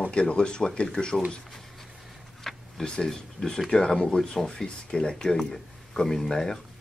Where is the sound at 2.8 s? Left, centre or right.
Left.